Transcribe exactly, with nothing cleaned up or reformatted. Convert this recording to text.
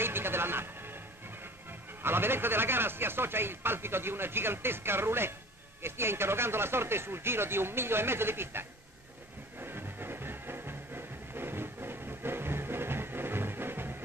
Ippica dell'annata. Alla bellezza della gara si associa il palpito di una gigantesca roulette che stia interrogando la sorte sul giro di un miglio e mezzo di pista.